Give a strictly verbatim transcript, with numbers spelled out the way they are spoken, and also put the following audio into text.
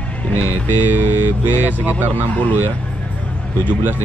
Ini T B sekitar enam puluh ya. tujuh belas.